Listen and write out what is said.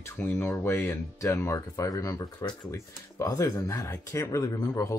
Between Norway and Denmark, if I remember correctly. But other than that, I can't really remember a whole